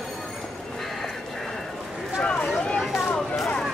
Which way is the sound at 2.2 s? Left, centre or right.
Centre.